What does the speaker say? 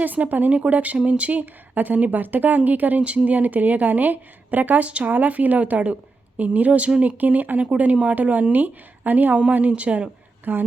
చేసిన పనిని కూడా క్షమించి అతన్ని భర్తగా అంగీకరించింది అని తెలియగానే ప్రకాష్ చాలా ఫీల్ అవుతాడు. ఎన్ని రోజులు నిక్కీని అనకూడని మాటలు అన్నీ అని అవమానించాను. కానీ.